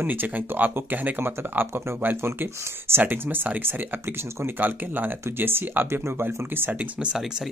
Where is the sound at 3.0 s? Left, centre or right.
Right.